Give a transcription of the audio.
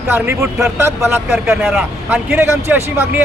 कारणीभूत ठरतात बलात्कार करणारा. आणखीन एक आमची अशी मागणी.